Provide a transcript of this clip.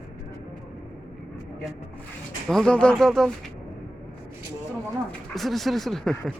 Gel. Dal dal dal dal dal. Isırma lan. Isır ısır ısır.